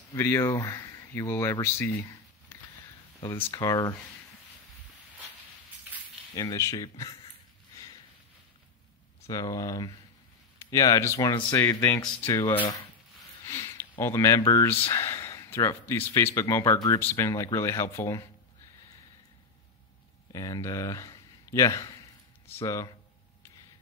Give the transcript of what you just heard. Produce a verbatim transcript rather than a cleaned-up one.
Video you will ever see of this car in this shape. So, um, yeah, I just wanted to say thanks to uh, all the members throughout these Facebook Mopar groups. Have been like really helpful. And uh, yeah, so.